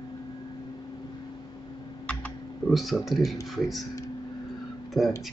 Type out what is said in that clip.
Просто отрежем фейсы. Так.